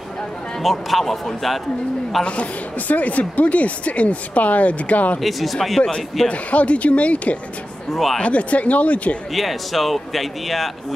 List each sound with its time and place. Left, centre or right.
0.6 s a man's voice: centre
2.9 s speech: left
5.2 s a man's voice: centre
5.8 s a man's voice: left
6.2 s speech: left
7.9 s a man's voice: centre
8.2 s speech: left
9.3 s a man's voice: centre